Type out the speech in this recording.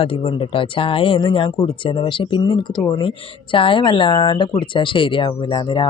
പതിവുണ്ട് കേട്ടോ. ചായയെന്ന് ഞാൻ കുടിച്ചത്. പക്ഷേ പിന്നെ എനിക്ക് തോന്നി ചായ വല്ലാണ്ട് കുടിച്ചാൽ ശരിയാവില്ല.